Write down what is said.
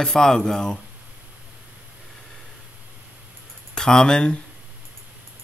File go? Common.